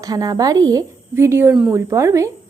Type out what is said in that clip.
কথা না বাড়িয়ে ভিডিওর মূল পর্বে।